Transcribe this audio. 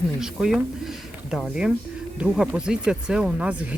Знижкою. Далі, друга позиція — це у нас.